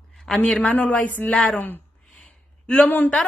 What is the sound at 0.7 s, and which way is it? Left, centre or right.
Speech, left.